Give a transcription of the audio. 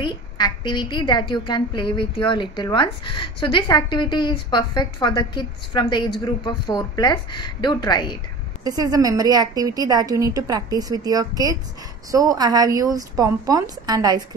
Activity that you can play with your little ones. So this activity is perfect for the kids from the age group of 4+. Do try it. This is the memory activity that you need to practice with your kids. So I have used pom-poms and ice cream.